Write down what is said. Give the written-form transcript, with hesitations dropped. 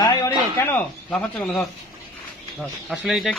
ভাই অরিও কেন লাফাচ্ছ কেন? ধর ধর। আসলে এটা।